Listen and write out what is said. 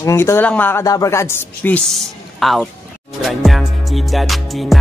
Ito na lang mga kadabarkads. Peace out. Mura niyang edad.